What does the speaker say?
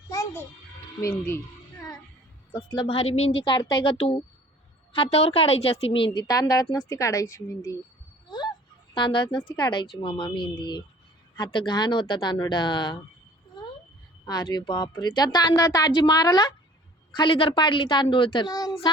मेहंदी. कसलं भारी मेहंदी काढताय का तू? हातावर काढायची असती मेहंदी, तांदळात नसती काढायची मेहंदी. तांदळात नसती काढायची मामा मेहंदी, हात घाण होतात अनुडा. अरे बापरे, त्या तांदळात आजी मारायला खाली जर पाडली तांदूळ तर.